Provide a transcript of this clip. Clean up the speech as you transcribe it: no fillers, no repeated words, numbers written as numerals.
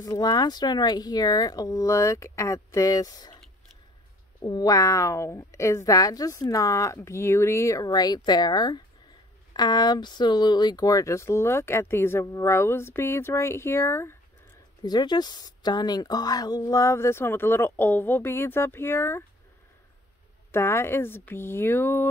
Last one right here, look at this. Wow, is that just not beauty right there? Absolutely gorgeous. Look at these rose beads right here. These are just stunning. Oh, I love this one with the little oval beads up here. That is beautiful.